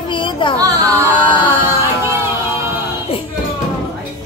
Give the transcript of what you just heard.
Vida.